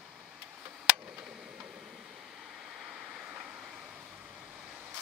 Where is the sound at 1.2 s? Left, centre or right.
Centre.